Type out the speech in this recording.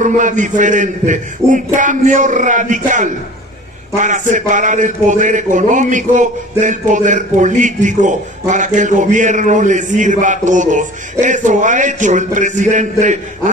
Diferente, un cambio radical para separar el poder económico del poder político, para que el gobierno le sirva a todos. Eso ha hecho el presidente.